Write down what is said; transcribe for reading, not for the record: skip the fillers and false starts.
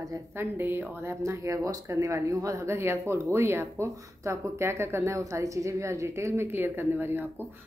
आज है संडे और मैं अपना हेयर वॉश करने वाली हूँ। और अगर हेयर फॉल हो रही है आपको तो आपको क्या क्या करना है वो सारी चीज़ें भी आज डिटेल में क्लियर करने वाली हूँ आपको।